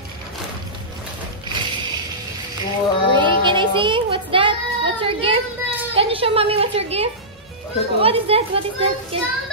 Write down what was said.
Wait, can I see? What's that? What's your gift? Can you show mommy what's your gift? What is that? What is that?